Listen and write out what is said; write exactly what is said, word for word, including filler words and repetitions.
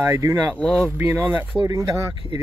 I do not love being on that floating dock. It